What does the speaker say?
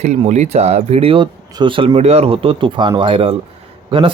मुलीचा video social मीडियावर होतो तुफान व्हायरल.